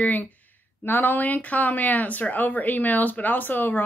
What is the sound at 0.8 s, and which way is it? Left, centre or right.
Speech, left.